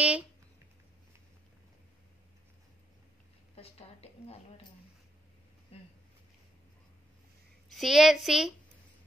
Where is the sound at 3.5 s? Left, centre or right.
Left.